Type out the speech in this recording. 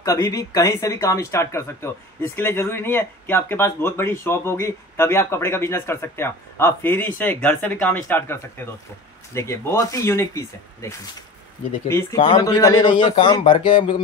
कभी भी कहीं से भी काम स्टार्ट कर सकते हो। इसके लिए जरूरी नहीं है कि आपके पास बहुत बड़ी शॉप होगी तभी आप कपड़े का बिजनेस कर सकते हो। आप फेरी से, घर से भी काम स्टार्ट कर सकते हो दोस्तों। देखिए बहुत ही यूनिक पीस है। देखिए ये देखिए, काम की कमी नहीं है, काम भर के।